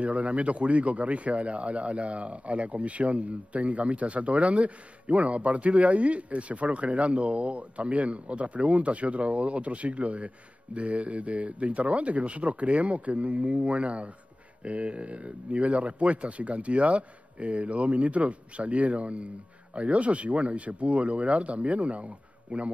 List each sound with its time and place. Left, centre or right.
0.0 s a man's voice: right